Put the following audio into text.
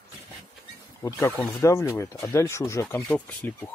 Вот как он вдавливает, а дальше уже окантовка слепуха.